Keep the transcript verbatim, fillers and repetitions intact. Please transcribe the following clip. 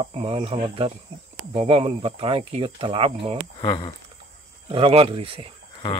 मन हमर बाबा मन बताएं कि ये तालाब में हाँ हाँ रवन रिसे। हाँ।